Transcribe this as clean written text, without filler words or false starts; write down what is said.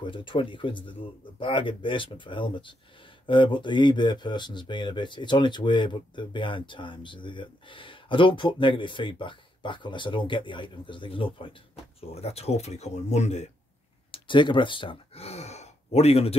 Quid. 20 quid's the bargain basement for helmets. But the eBay person's being a bit, it's on its way, but they're behind times. I don't put negative feedback back unless I don't get the item, because I think there's no point. So that's hopefully coming Monday. Take a breath, Stan. What are you going to do?